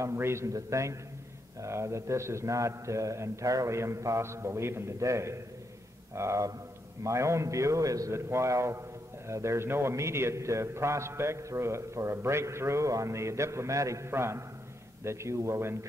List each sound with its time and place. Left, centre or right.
0.0 s a man's voice: right